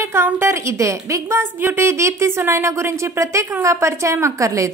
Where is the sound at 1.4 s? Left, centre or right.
Right.